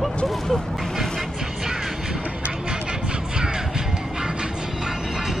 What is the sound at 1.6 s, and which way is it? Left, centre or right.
Music, centre.